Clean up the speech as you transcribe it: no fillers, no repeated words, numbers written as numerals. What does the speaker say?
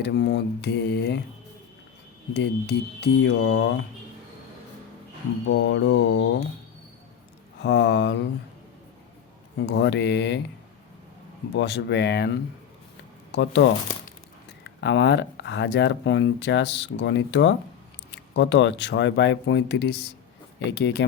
মধ্যে দ্বিতীয় বড় হল ঘরে বসবেন কত? আমার 1050 গণিত কত? 6/35। একে একে।